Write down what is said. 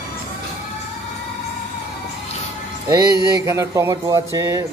এই যে এখানে টমেটো আছে।